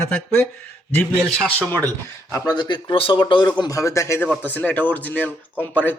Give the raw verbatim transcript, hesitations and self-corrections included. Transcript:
থাকবে জিপিএল সাতশো মডেল। আপনাদেরকে ক্রস ওভারটা ওইরকম ভাবে দেখাইতে পারতেছি না, এটা অরিজিনাল কোম্পানির।